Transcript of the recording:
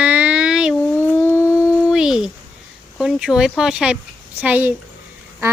อุ้ย คนช่วยพ่อชัยชัย